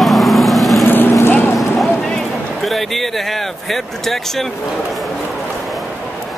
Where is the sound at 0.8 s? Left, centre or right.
Left.